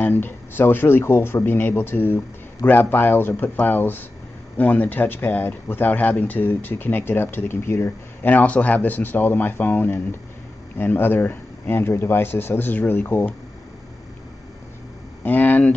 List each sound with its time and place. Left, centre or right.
0.0 s speech: left
8.3 s speech: centre
15.2 s speech: left